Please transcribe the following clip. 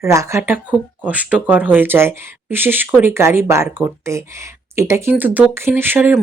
রাখাটা খুব কষ্টকর হয়ে যায়, বিশেষ করে গাড়ি বার করতে। এটা কিন্তু দক্ষিণেশ্বরের।